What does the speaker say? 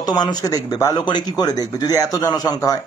মানুষকে দেখবে, ভালো করে কি করে দেখবে যদি এত জনসংখ্যা হয়?